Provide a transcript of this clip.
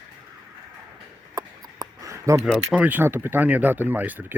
Dobra, odpowiedź na to pytanie da ten majster.